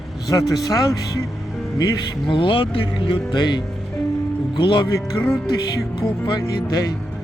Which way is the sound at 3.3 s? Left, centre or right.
Left.